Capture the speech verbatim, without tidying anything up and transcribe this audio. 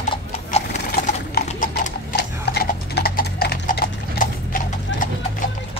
(no speech)